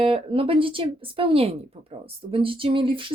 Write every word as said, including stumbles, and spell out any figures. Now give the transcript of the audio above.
No będziecie spełnieni po prostu. Będziecie mieli wszystko.